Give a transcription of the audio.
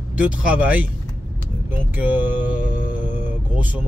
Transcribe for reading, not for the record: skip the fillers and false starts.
de travail. Donc, grosso